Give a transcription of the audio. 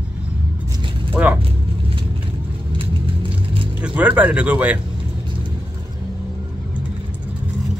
Oh yeah. It's weird, but in a good way.